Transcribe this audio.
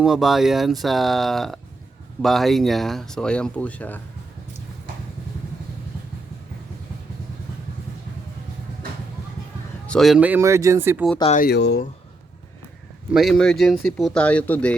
Bumabayan sa bahay niya. So ayan po siya. So ayun, may emergency po tayo. May emergency po tayo today.